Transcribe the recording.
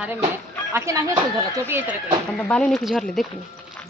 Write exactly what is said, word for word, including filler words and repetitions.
में आखिर नहीं सुधरला चोटी ए तरह। हम तो बाले नहीं झरले, देख लो।